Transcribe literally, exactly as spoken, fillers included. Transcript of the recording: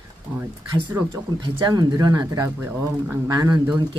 어, 갈수록 조금 배짱은 늘어나더라고요. 막 만 원 넘게.